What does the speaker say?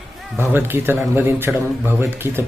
భగవద్గీతను అనువదించడం, భగవద్గీత.